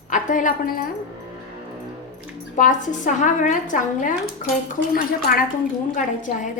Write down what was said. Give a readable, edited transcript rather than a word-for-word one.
आता ह्याला आपल्याला 5 ते 6 वेळा चांगल्या खळखळून अशा पाण्यातून धुवून काढायचे आहेत.